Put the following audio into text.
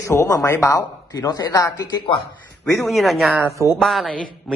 Số mà máy báo thì nó sẽ ra cái kết quả. Ví dụ như là nhà số 3 này.